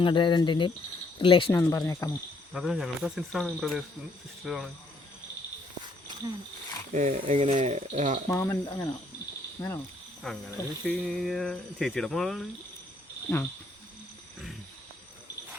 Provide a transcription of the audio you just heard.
നിങ്ങളുടെ രണ്ടിന്റെയും റിലേഷൻ ഒന്ന് പറഞ്ഞേക്കാമോ? അതെ, ഞങ്ങൾ കസിൻസാണ്, ബ്രദേഴ്സും സിസ്റ്ററുമാണ്. എങ്ങനെ? മാമൻ അങ്ങനെയാണോ? അങ്ങനെ ചോദിച്ചു കഴിഞ്ഞാൽ ചേച്ചിയുടെ മോളാണ്. ആ.